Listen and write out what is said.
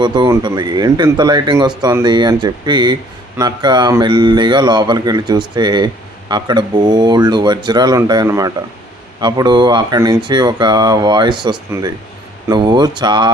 పోతూ ఉంటుంది. ఏంటి ఇంత లైటింగ్ వస్తుంది అని చెప్పి నక్క మెల్లిగా లోపలికి వెళ్ళి చూస్తే అక్కడ బోల్డు వజ్రాలు ఉంటాయన్నమాట. అప్పుడు అక్కడి నుంచి ఒక వాయిస్ వస్తుంది, నువ్వు చాలా.